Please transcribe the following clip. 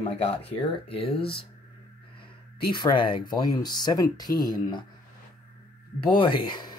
I got here is Defrag, Volume 17. Boy,